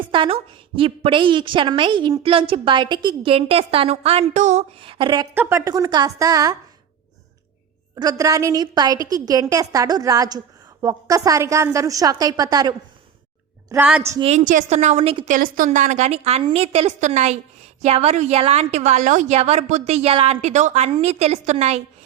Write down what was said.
ఇస్తాను, ఇప్పుడే ఈ క్షణమే ఇంట్లోంచి బయటకి గెంటేస్తాను అంటూ రెక్క పట్టుకుని కాస్త రుద్రాణిని బయటికి గెంటేస్తాడు రాజు. ఒక్కసారిగా అందరూ షాక్ అయిపోతారు. రాజ్ ఏం చేస్తున్నావు నీకు తెలుస్తుందా అనగాని అన్నీ తెలుస్తున్నాయి. ఎవరు ఎలాంటి వాళ్ళో, ఎవరి బుద్ధి ఎలాంటిదో అన్నీ తెలుస్తున్నాయి.